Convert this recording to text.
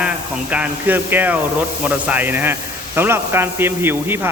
ของการเคลือบแก้วรถมอเตอร์ไซค์นะฮะสำหรับการเตรียมผิวที่ผ่าน